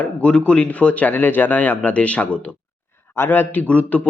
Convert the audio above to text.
Gurukul info চ্যানেলে জানাই আপনাদের স্বাগত। আরও একটি গুরুত্বপূর্ণ।